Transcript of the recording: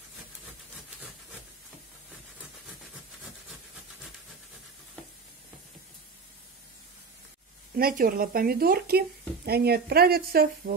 Натерла помидорки, они отправятся в